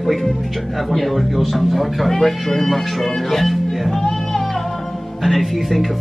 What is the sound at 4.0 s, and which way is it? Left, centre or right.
Music, centre.